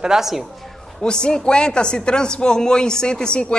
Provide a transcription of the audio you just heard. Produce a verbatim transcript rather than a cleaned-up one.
Pedacinho. O cinquenta se transformou em cento e cinquenta.